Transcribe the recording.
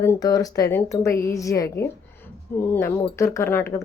ಅದನ್ನು ತೋರಿಸ್ತಾ ಇದ್ದೀನಿ ತುಂಬ ಈಸಿಯಾಗಿ. ನಮ್ಮ ಉತ್ತರ ಕರ್ನಾಟಕದ.